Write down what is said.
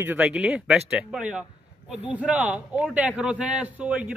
जुताई के लिए बेस्ट है। बढ़िया। और दूसरा और टैकरों से 100।